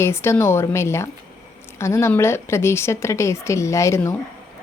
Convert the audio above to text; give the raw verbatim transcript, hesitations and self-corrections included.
ടേസ്റ്റൊന്നും ഓർമ്മയില്ല. അന്ന് നമ്മൾ പ്രതീക്ഷിച്ചത്ര ടേസ്റ്റ് ഇല്ലായിരുന്നു.